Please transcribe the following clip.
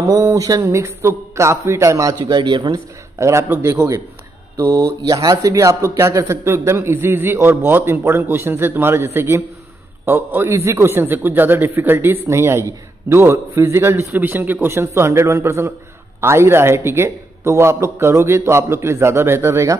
Promotion mix तो काफ़ी time आ चुका है डियर फ्रेंड्स, अगर आप लोग देखोगे तो यहाँ से भी आप लोग क्या कर सकते हो, एकदम इजी इजी और बहुत इंपॉर्टेंट क्वेश्चन है तुम्हारा, जैसे कि और इजी क्वेश्चन है, कुछ ज़्यादा डिफिकल्टीज नहीं आएगी। दो फिजिकल डिस्ट्रीब्यूशन के क्वेश्चन तो 101% आ ही रहा है, ठीक है, तो वो आप लोग करोगे तो आप लोग के लिए ज़्यादा बेहतर रहेगा।